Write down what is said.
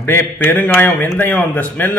அப்படியே பெருங்காயம் வெந்தயம் அந்த ஸ்மெல்.